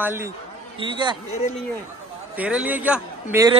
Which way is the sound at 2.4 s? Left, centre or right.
Centre.